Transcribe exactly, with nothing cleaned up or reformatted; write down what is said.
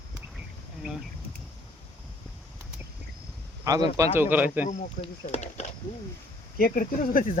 अजून कोणचं करायचं? मोकळं दिसायला. खेकडे तिथंच होती.